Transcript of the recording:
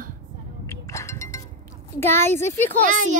Guys, if you can't see